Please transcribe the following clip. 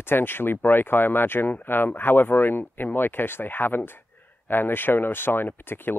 Potentially break, I imagine. However, in my case, they haven't, and they show no sign of particular